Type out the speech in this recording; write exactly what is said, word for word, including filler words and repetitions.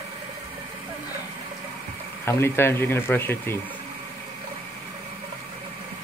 How many times are you gonna brush your teeth?